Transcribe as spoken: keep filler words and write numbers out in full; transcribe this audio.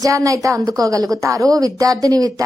విజయాన్ని అయితే అందుకోగలుగుతారు. విద్యార్థిని విద్యార్థులు.